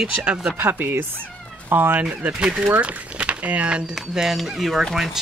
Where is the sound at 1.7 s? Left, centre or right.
Right.